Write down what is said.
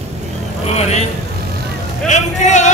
Webare. MK.